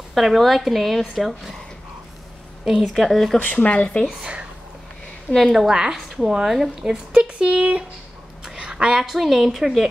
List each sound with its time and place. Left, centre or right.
0.1 s a woman's voice: centre
2.6 s a woman's voice: centre
2.9 s a woman's voice: centre
3.4 s speech: left
5.5 s a woman's voice: centre
6.8 s a woman's voice: centre
8.5 s a sound: centre
9.0 s a woman's voice: centre